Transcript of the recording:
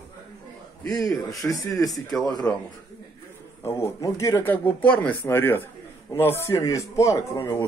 И 60 килограммов. Вот. Ну, гиря как бы парный снаряд. У нас всем есть пара, кроме вот.